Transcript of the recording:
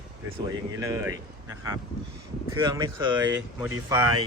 สวยๆอย่างนี้เลยนะครับ เครื่องไม่เคย modify.